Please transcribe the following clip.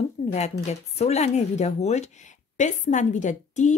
Runden werden jetzt so lange wiederholt, bis man wieder die